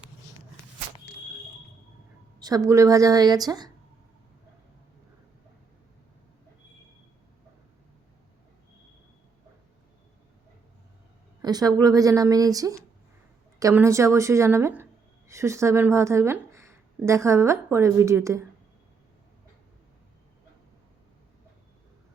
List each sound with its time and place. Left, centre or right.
2.4 s speech: centre
11.4 s a sound: centre
11.8 s speech: centre